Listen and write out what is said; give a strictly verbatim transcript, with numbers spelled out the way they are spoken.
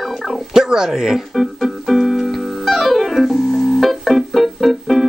Get ready!